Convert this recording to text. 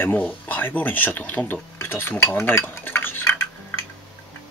もうハイボールにしちゃうとほとんど2つとも変わんないかなって感じです。